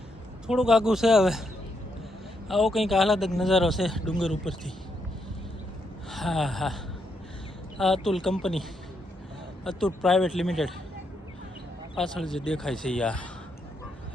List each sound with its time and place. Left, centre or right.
0.4 s speech: centre
2.5 s speech: centre
6.1 s speech: centre
8.0 s speech: centre
9.6 s speech: centre
11.9 s speech: centre